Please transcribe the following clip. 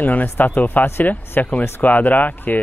Non è stato facile, sia come squadra che